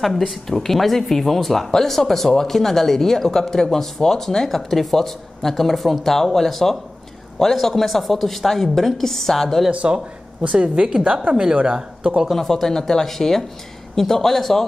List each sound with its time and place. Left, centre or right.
0.0 s speech: centre
9.9 s speech: centre
10.4 s speech: right
12.3 s speech: centre